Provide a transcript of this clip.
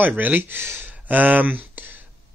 really.